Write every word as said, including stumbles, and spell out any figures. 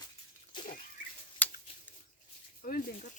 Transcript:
Welding.